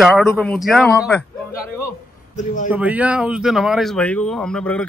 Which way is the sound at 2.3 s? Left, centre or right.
Left.